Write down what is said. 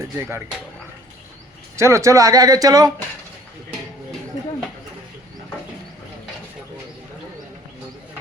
जय गाडगे बाबा. चलो चलो, आगे आगे चलो.